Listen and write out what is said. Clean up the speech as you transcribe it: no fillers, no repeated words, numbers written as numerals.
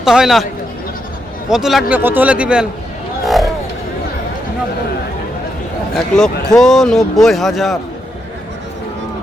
তো হয় না। কত লাগবে, কত হলে দিবেন? 1,90,000।